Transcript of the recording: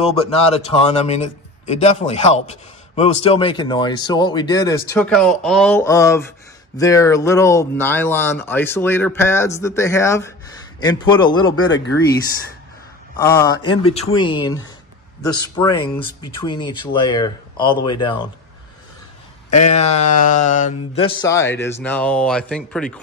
But not a ton. I mean, it definitely helped, but it was still making noise. So what we did is took out all of their little nylon isolator pads that they have and put a little bit of grease in between the springs between each layer all the way down. And this side is now, I think, pretty